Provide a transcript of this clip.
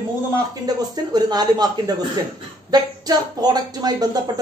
3 മാർക്കിന്റെ ക്വസ്റ്റ്യൻ, ഒരു 4 മാർക്കിന്റെ ക്വസ്റ്റ്യൻ. വെക്ടർ പ്രോഡക്റ്റുമായി ബന്ധപ്പെട്ട.